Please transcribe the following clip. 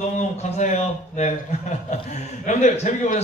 너무너무 감사해요. 네. 여러분들 재밌게 보셨.